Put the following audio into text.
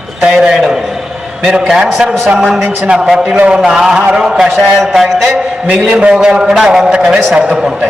Thyroid ఉంది. మీరు క్యాన్సర్కు సంబంధించిన పట్టిలో ఉన్న ఆహారం, కషాయాలు తాగితే మిగిలిన రోగాలు కూడా అవంతకవే సర్దుకుంటాయి.